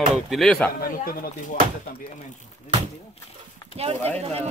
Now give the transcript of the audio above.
Lo utiliza. Usted no nos dijo antes también, Mencho.